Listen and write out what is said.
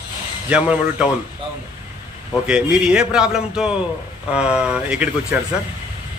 Jammalamadugu town. Okay, మీరు ఏ ప్రాబ్లంతో ఇక్కడికి వచ్చారు సార్?